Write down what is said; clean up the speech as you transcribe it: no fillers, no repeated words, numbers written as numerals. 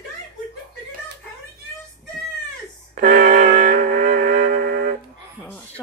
I wouldn't have figured out how to use this!